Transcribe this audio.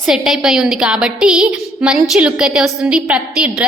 Set అయిపోయి ఉంది కాబట్టి మంచి లుక్ అయితే వస్తుంది. ప్రతి డ్రెస్.